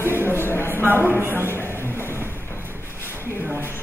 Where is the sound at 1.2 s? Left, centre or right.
Right.